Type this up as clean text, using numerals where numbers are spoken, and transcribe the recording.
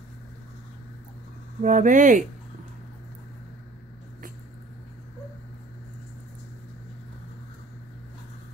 Robbie.